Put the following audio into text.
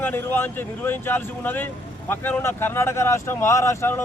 నిర్వహించాల్సి ఉన్నది. పక్కనున్న కర్ణాటక రాష్ట్రం, మహారాష్ట్రలో.